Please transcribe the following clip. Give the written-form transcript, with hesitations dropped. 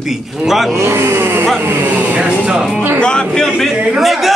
Be. Rob, That's tough. Rob him, bitch, nigga.